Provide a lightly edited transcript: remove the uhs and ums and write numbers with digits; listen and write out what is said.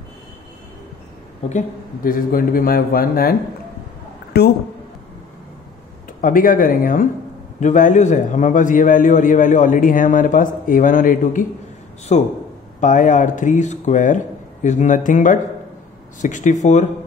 Okay, this is going to be my 1 and 2. तो अभी क्या करेंगे हम, जो वैल्यूज़ है हमारे पास, ये वैल्यू और ये वैल्यू ऑलरेडी है हमारे पास a1 और a2 की। So pi r3 square is nothing but 64।